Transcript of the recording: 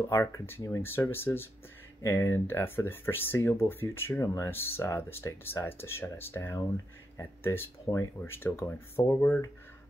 Are continuing services, and for the foreseeable future, unless the state decides to shut us down, at this point we're still going forward.